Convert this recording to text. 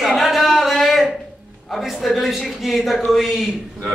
I nadále, abyste byli všichni takový.